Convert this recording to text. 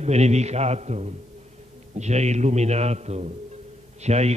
Beneficato, ci hai illuminato, ci hai